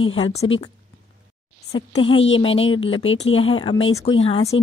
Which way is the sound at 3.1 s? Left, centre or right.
Left.